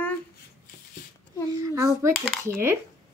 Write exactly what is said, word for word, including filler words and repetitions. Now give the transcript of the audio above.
I will put it here.